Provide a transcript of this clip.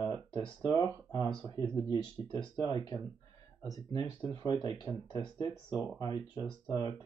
tester. So here's the DHT tester. I can, as it names stand for it, I can test it. So I just